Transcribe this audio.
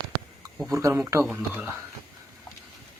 উপরকার মুখটাও বন্ধ করা।